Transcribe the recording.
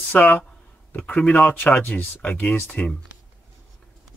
Answer the criminal charges against him.